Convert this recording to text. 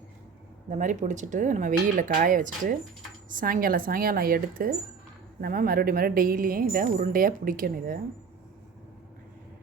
இந்த மாதிரி பிடிச்சிட்டு நம்ம வெயிலில் காய வச்சுட்டு சாயங்காலம் சாயங்காலம் எடுத்து நம்ம மறுபடியும் மறுபடியும் டெய்லியும் இதை உருண்டையாக பிடிக்கணும். இதை.